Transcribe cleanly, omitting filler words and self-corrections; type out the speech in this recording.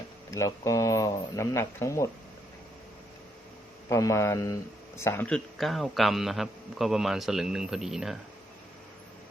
แล้วก็น้ำหนักทั้งหมด ประมาณ 3.9 กรัมนะครับ ก็ประมาณสลึงหนึ่งพอดีนะ